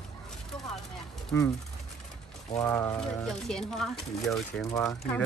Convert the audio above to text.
做好了没有？嗯。哇。有钱花。有钱花，你的。